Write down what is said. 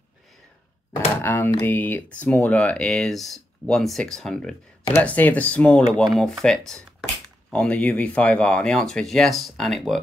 And the smaller is 1/600. So let's see if the smaller one will fit on the UV-5R. And the answer is yes, and it works.